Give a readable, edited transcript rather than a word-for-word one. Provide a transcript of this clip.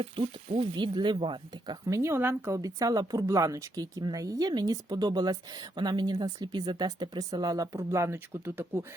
Тут у відливантиках. Мені Оленка обіцяла пурбланочки, які в неї є. Мені сподобалась, вона мені на сліпі затести присилала пурбланочку, ту таку.